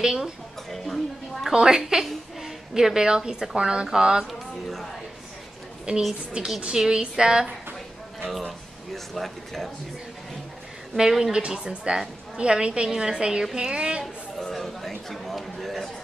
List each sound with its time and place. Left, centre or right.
0.0 s a woman's voice: centre
0.7 s a sound: centre
1.5 s a woman's voice: centre
4.3 s speech: centre
6.4 s a woman's voice: right
8.3 s speech: centre
11.0 s a woman's voice: centre
11.3 s a woman's voice: right
14.0 s chatter: centre